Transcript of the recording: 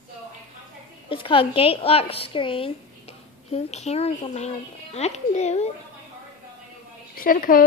It's called Gate Lock Screen. Who cares about it? I can do it. Set a code.